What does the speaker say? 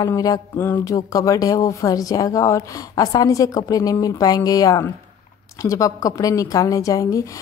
अलमीरा जो कबर्ड है वो भर जाएगा और आसानी से कपड़े नहीं मिल पाएंगे, या जब आप कपड़े निकालने जाएंगी।